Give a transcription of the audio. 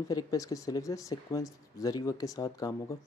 Fabric पे इसके sleeves है, सीक्वेंस जरी वर्क के साथ काम होगा।